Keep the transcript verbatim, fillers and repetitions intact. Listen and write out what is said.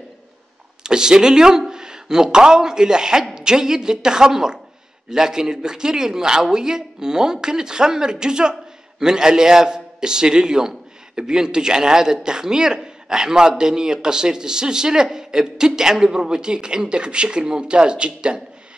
السيليليوم مقاوم إلى حد جيد للتخمر، لكن البكتيريا المعوية ممكن تخمر جزء من ألياف السيليليوم. بينتج عن هذا التخمير أحماض دهنية قصيرة السلسلة بتدعم البروبيوتيك عندك بشكل ممتاز جدا.